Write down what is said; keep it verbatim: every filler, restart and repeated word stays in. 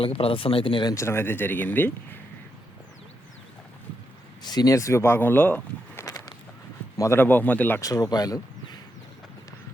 ప్రదర్శన అయితే నిర్వహించడం అయితే జరిగింది. సీనియర్స్ విభాగంలో మొదటి బహుమతి లక్ష రూపాయలు.